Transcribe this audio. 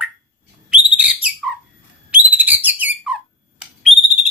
(no speech)